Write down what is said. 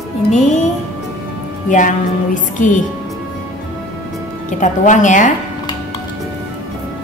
Ini yang whisky. Kita tuang ya.